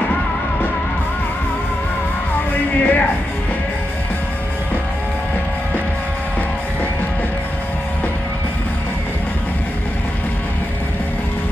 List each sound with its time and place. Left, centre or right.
2.8 s music: left